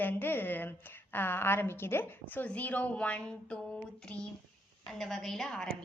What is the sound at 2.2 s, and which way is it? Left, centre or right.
A woman's voice, left.